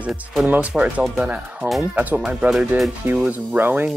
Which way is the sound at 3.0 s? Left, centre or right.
Right.